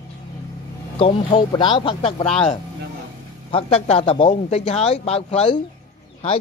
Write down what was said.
កុំហូបបដើផឹកទឹកបដើផឹកទឹកតាដបងបន្តិចហើយបើកផ្លូវ។